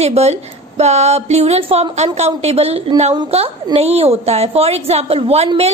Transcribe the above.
Plural form uncountable noun का नहीं होता है। For example, one milk.